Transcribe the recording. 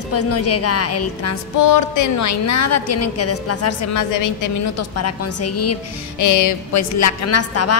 Después no llega el transporte, no hay nada, tienen que desplazarse más de 20 minutos para conseguir pues la canasta.